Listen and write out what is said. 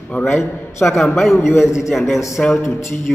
All right, so I can buy in USDT and then sell to